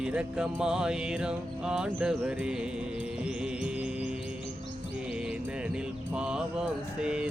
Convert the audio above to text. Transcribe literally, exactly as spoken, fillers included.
இரக்கமாயிரம் ஆண்டவரே, ஏனெனில் பாவம்.